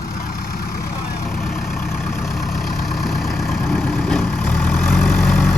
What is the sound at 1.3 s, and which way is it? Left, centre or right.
Vehicle, centre.